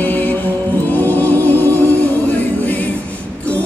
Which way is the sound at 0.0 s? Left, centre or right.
Left.